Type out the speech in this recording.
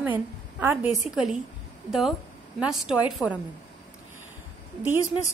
Are basically the mastoid foramen. These